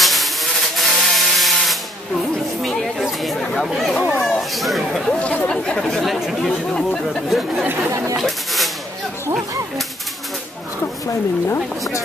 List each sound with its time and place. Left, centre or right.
0.0 s vehicle: centre
2.6 s chatter: centre
3.6 s speech: centre
5.2 s speech: left
5.5 s speech: centre
7.9 s speech: right
8.2 s speech: centre
11.1 s speech: left